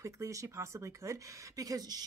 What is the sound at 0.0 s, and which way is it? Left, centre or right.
Speech, right.